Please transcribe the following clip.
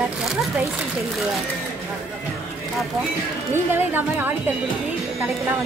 எவ்வளோ ப்ரைஸ்ன்னு தெரியலையே, பார்ப்போம். நீங்களும் இந்த மாதிரி ஆடி தள்ளுபடிக்கு கடைக்கெல்லாம் வந்து.